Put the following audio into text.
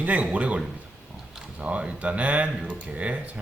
굉장히 오래 걸립니다. 그래서 일단은 이렇게.